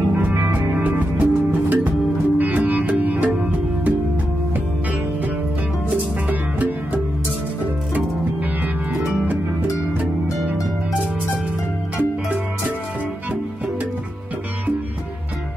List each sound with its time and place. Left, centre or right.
0.2 s music: right
12.0 s music: right